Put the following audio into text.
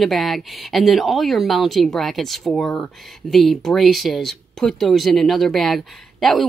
A bag, and then all your mounting brackets for the braces, put those in another bag. That way